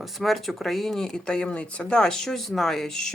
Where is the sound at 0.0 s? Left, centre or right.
Centre.